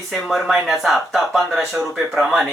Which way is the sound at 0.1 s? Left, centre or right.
Centre.